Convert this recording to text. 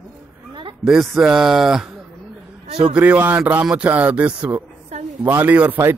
This Sugriva and Ramacha, this Vali were fighting.